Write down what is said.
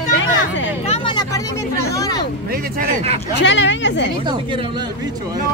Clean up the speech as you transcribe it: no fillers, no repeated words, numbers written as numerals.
Véngase. Cama, la par de administradora. Chele, véngase. No quiere hablar el bicho.